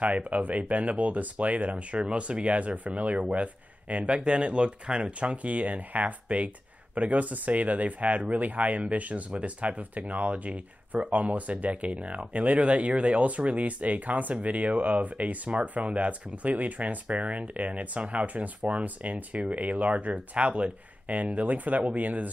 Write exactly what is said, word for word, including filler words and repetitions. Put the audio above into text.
Of a bendable display that I'm sure most of you guys are familiar with. And back then it looked kind of chunky and half-baked, but it goes to say that they've had really high ambitions with this type of technology for almost a decade now. And later that year, they also released a concept video of a smartphone that's completely transparent and it somehow transforms into a larger tablet. And the link for that will be in the